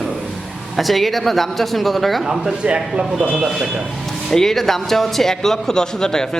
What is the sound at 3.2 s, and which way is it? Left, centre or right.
Speech, right.